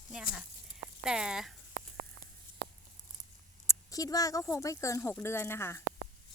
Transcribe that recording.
เนี่ยค่ะ แต่ คิดว่าก็คงไม่เกิน6 เดือนนะคะ